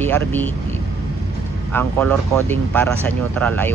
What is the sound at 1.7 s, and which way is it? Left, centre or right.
Speech, centre.